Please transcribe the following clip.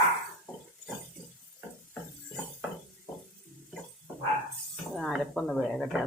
അരപ്പൊന്ന് വേകട്ടെ.